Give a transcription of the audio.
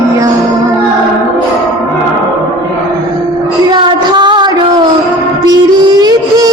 রাধার পিরিতি।